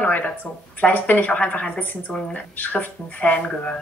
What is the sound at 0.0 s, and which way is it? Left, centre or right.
Speech, left.